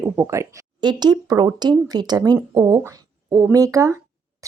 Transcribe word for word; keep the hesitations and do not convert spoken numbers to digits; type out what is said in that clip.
উপকারী। এটি protein, vitamin ও omega.